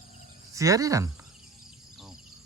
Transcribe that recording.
เสียดินั่น